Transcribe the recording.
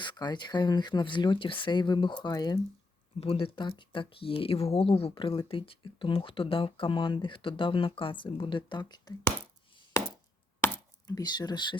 Хай у них на взльоті все і вибухає. Буде так і так є. І в голову прилетить тому, хто дав команди, хто дав накази. Буде так і так. Більше.